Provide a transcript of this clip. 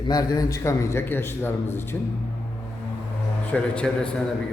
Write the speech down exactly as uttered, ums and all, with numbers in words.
Merdiven çıkamayacak yaşlılarımız için. Şöyle çevresine de bir